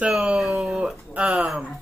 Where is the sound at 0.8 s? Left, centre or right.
Centre.